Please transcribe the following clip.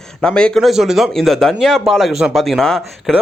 நம்ம ஏற்கனவே சொல்லியிருந்தோம், இந்த தன்யா பாலகிருஷ்ணன் பார்த்தீங்கன்னா கிட்டத்தட்ட